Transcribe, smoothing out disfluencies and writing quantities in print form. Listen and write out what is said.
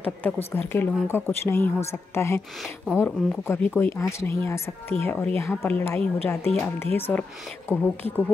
तब तक उस घर के लोगों का कुछ नहीं हो सकता है और उनको कभी कोई आँच नहीं आ सकती है। और यहाँ पर लड़ाई हो जाती है अवधेश और कुहू की। कुहू।